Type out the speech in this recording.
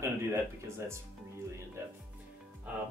Going to do that because that's really in-depth.